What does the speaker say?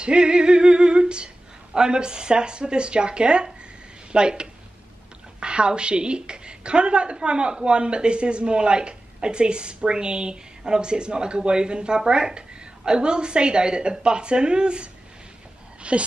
Toot! I'm obsessed with this jacket. Like, how chic. Kind of like the Primark one, but this is more like, I'd say springy, and obviously it's not like a woven fabric. I will say though that the buttons, for